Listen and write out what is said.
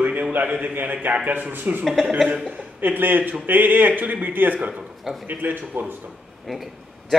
જોઈને એવું લાગે છે કે એણે ક્યાં ક્યાં શું શું શૂટ કર્યું છે, એટલે એ એકચ્યુઅલી બીટીએસ કરતો હતો. એટલે છુપો રુસ્તમ. ઓકે.